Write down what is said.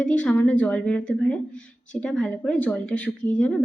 দিয়ে সামান্য জল বেরোতে পারে, সেটা ভালো করে জলটা শুকিয়ে যাবে।